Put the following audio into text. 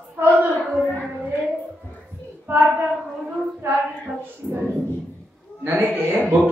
ಹೌದು ಗುರುಗಳೇ. ಪಾಠ 3, ಪ್ರಾಣಿ ಪಕ್ಷಿಗಳು. ನನಗೆ.